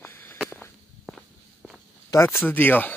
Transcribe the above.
That's the deal.